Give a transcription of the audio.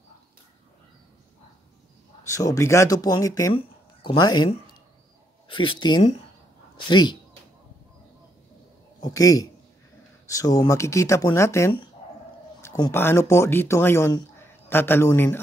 So, obligado po ang itim kumain 15, 3. Okay. So, makikita po natin kung paano po dito ngayon tatalunin.